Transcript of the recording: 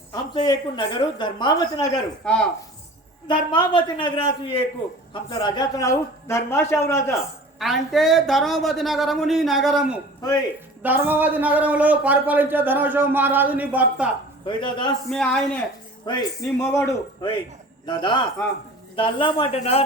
आमचं एकूण नगर धर्मावती नगर. धर्मावती नगराचं एकू आमचं राजाचं नाव धर्माशाव राजा. అంటే ధర్మవతి నగరము నీ నగరము. होय. ధర్మవతి నగరంలో పరిపాలించే ధర్మశివ మహారాజు నీ భర్త. होय दादा. మీ ఆయనే. होय. నీ మొగడు. होय दादा. दल्ला మాటనా.